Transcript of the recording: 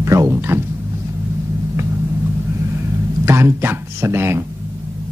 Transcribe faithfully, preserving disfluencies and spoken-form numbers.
พระองค์ท่าน การจัดแสดง